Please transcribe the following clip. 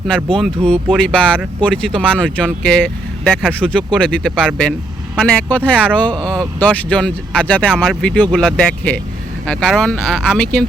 আপনার বন্ধু, পরিবার, পরিচিত মানুষজনকে দেখার সুযোগ করে দিতে পারবেন। মানে এক কথায় আরও 10 জন যাতে আমার ভিডিওগুলো দেখে। কারণ আমি কিন্তু